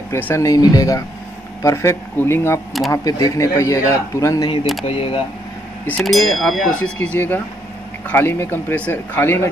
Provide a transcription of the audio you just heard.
Pressure नहीं मिलेगा, perfect cooling आप वहाँ पे देख नहीं पाइएगा, तुरंत नहीं देख पाइएगा। इसलिए आप कोशिश कीजिएगा खाली में कंप्रेसर, खाली में।